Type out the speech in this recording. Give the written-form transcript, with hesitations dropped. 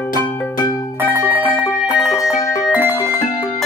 (no speech)